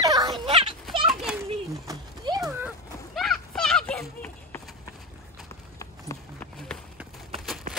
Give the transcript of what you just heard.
You are not tagging me. You are not tagging me.